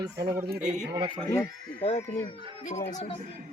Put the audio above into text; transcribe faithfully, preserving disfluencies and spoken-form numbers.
Follow করে দিবে, follow back করে দিবে। দাদা, তুমি চলে আসো।